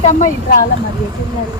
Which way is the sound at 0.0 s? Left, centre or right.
Left.